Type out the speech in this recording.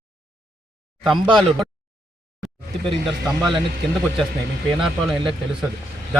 స్తంభాలు ఎత్తు పెరిగిన తర్వాత స్తంభాలు అన్నీ కిందకు వచ్చేస్తున్నాయి. మీకు పేనార్పాలెం వెళ్ళాక తెలుస్తుంది.